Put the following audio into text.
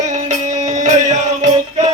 ஐயா.